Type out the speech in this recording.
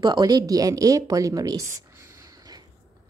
Buat oleh DNA polymerase.